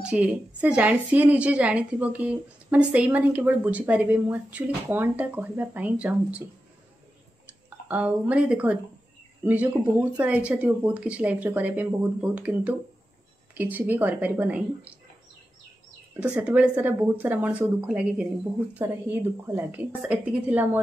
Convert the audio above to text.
ଯିଏ ସିଏ ନିଜେ ଜାଣିଥିବ କି ମାନେ ସେଇମାନେ ହିଁ କେବଳ ବୁଝିପାରିବେ ମୁଁ ଆକ୍ଚୁଆଲି କ'ଣଟା କହିବା ପାଇଁ ଚାହୁଁଛି। ଆଉ ମାନେ ଦେଖ, ନିଜକୁ ବହୁତ ସାରା ଇଚ୍ଛା ଥିବ ବହୁତ କିଛି ଲାଇଫ୍ରେ କରିବା ପାଇଁ, ବହୁତ ବହୁତ, କିନ୍ତୁ କିଛି ବି କରିପାରିବ ନାହିଁ। ତ ସେତେବେଳେ ସାରା ବହୁତ ସାରା ମଣିଷକୁ ଦୁଃଖ ଲାଗେ କି ନାହିଁ? ବହୁତ ସାରା ହିଁ ଦୁଃଖ ଲାଗେ। ଏତିକି ଥିଲା ମୋର।